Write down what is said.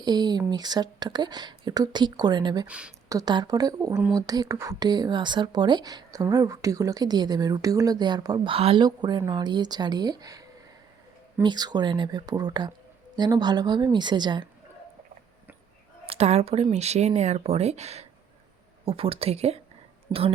এই মিক্সারটাকে একটু ঠিক করে নেবে। তো তারপরে ওর মধ্যে একটু ফুটে আসার পরে তোমরা রুটিগুলোকে দিয়ে দেবে। রুটিগুলো দেওয়ার পর ভালো করে নাড়িয়ে চাড়িয়ে মিক্স করে নেবে পুরোটা, যেন ভালোভাবে মিশে যায়। তারপরে মিশিয়ে নেওয়ার পরে উপর থেকে ধনে।